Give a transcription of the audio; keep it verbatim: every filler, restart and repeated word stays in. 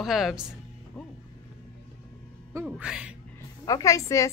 Hubs. Ooh. Ooh. Okay, sis.